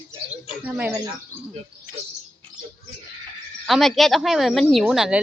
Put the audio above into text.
ทำไมมัน เอาแม่เกดเอาให้มัน มันหิวน่ะ